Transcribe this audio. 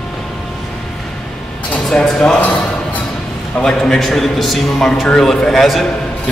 Once that's done, I like to make sure that the seam of my material, if it has it,